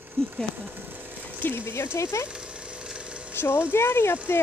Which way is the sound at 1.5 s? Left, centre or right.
Left.